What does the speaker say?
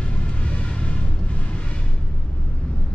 (no speech)